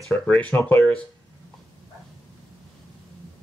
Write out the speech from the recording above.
Recreational players.